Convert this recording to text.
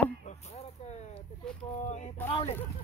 Este tipo es imparable.